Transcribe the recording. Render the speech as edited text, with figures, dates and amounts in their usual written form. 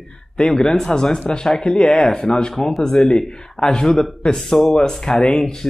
Tenho grandes razões para achar que ele é, afinal de contas ele ajuda pessoas carentes.